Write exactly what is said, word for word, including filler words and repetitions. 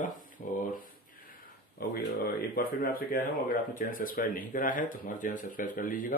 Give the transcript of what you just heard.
और अब एक बार फिर मैं आपसे कह रहा हूँ, अगर आपने चैनल सब्सक्राइब नहीं करा है तो हमारा चैनल सब्सक्राइब कर लीजिएगा।